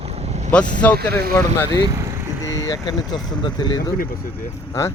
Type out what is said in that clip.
Bus సౌకర్యం కూడా ఉన్నది. ఇది ఎక్కడి నుంచి వస్తుందో తెలియదు.